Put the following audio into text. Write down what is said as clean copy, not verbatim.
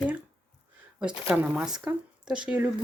Ось така намазка, теж я люблю.